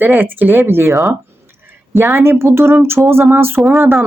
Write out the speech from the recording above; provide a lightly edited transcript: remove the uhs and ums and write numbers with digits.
Etkileyebiliyor. Yani bu durum çoğu zaman sonradan